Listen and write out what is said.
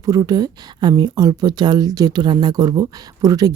পুরোটা আমি অল্প চাল যেহেতু রান্না করব, পুরোটা।